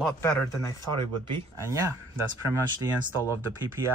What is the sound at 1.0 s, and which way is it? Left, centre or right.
Speech, centre.